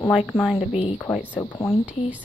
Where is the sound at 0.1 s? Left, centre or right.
Centre.